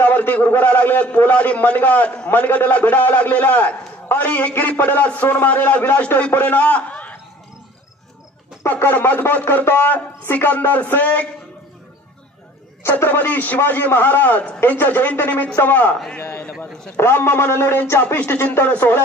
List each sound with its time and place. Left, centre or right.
0.0 s a man's voice: left
8.8 s a man's voice: left
12.9 s a man's voice: left
16.9 s speech: left